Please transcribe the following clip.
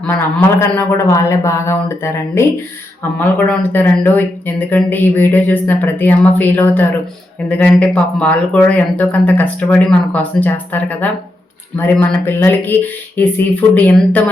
మన అమ్మల కన్నా కూడా వాళ్ళే బాగా వండుతారండి. అమ్మలు కూడా వండుతారండి. ఎందుకంటే ఈ వీడియో చూసిన ప్రతి అమ్మ ఫీల్ అవుతారు. ఎందుకంటే పాపం వాళ్ళు కూడా ఎంతో కొంత కష్టపడి మన కోసం చేస్తారు కదా. మరి మన పిల్లలకి ఈ సీ ఫుడ్ ఎంత